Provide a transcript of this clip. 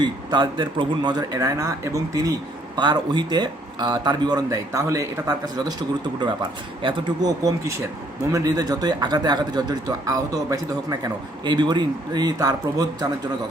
তাদের প্রভুর নজর এড়ায় না এবং তিনি তার ওহিতে তার বিবরণ দেয়, তাহলে এটা তার কাছে যথেষ্ট গুরুত্বপূর্ণ ব্যাপার। এতটুকুও কম কিসের? মোমেন হৃদয় যতই আঘাতে আঘাতে জর্জরিত, আহত ব্যথিত হোক না কেন, এই বিবরণী তার প্রবোধ জানার জন্য।